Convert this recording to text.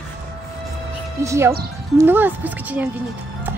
Eu nu am spus cu cine am venit.